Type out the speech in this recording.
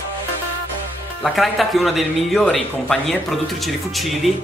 La Krytac è una delle migliori compagnie produttrici di fucili.